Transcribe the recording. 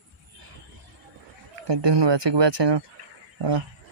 देख्नु भएको छ कि भएको छैन?